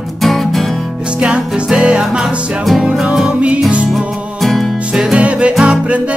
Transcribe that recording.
Es que antes de amarse a uno mismo, se debe aprender.